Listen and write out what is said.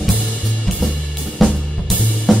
(no speech)